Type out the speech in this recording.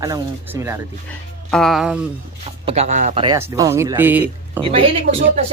Anong similarity? Pagkakaparehas, di ba? Oh, ngiti. Similarity. Oh. Mahilig magsuot ng